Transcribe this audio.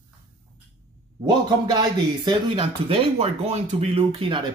Welcome guys, this is Edwin, and today we're going to be looking at a